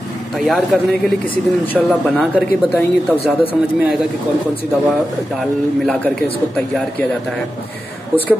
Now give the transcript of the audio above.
तैयार करने के लिए किसी दिन इंशाल्लाह बना करके बताएंगे, तब ज़्यादा समझ में आएगा कि कौन कौन सी दवा डाल मिला करके इसको तैयार किया जाता है। उसके।